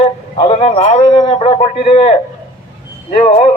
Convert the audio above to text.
ಅದನ್ನ ನಾವೇನೇ ಬಿಡಕೊಟ್ಟಿದ್ದೀವಿ. ನೀವು.